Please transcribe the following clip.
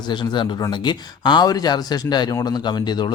Stations കണ്ടിട്ടുണ്ടെങ്കിൽ ആ ഒരു ചാർജ് സ്റ്റേഷന്റെ കാര്യം കൂടെ ഒന്ന് കമൻറ്റ് ചെയ്തോളൂ.